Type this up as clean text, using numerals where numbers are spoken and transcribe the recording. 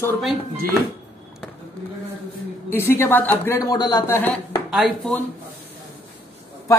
रुपए। जी। इसी के बाद अपग्रेड मॉडल आता है आईफोन।